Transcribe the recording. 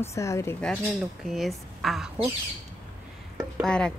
Vamos a agregarle lo que es ajos para